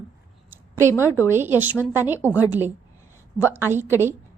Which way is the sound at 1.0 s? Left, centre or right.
Centre.